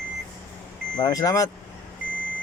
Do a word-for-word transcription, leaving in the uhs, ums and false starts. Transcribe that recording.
Maraming salamat.